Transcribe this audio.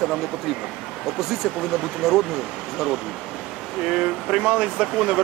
Нам не потрібна. Опозиція повинна бути народною з народною. Приймались закони.